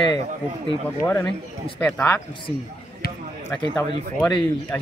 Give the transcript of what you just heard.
Pouco tempo agora, né? Um espetáculo, sim. Para quem estava de fora e a